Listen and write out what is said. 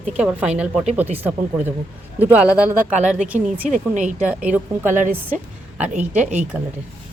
থেকে আবার ফাইনাল পটে প্রতিস্থাপন করে দেবো। দুটো আলাদা আলাদা কালার দেখে নিয়েছি। দেখুন এইটা এরকম কালার এসছে আর এইটা এই কালারের।